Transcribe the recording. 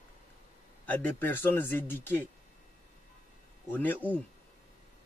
À des personnes éduquées. On est où?